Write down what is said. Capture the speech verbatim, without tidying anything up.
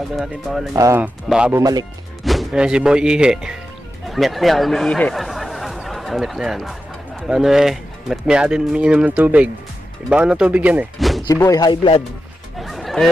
Bago natin pangalan niya. Ah, baka bumalik. Ayan si Boy Ihe. Met niya, umiihi. Hanip na yan. Paano eh, met niya din umiinom ng tubig. Iba na tubig yan eh. Si Boy High Blood.